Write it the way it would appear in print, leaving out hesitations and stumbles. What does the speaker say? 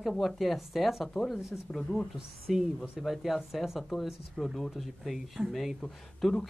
Que eu vou ter acesso a todos esses produtos? Sim, você vai ter acesso a todos esses produtos de preenchimento, tudo.